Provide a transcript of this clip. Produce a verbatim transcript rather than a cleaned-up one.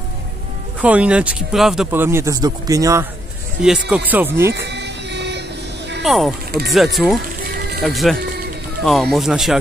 Choineczki prawdopodobnie też do kupienia. Jest koksownik. O, od Zecu. Także, o, można się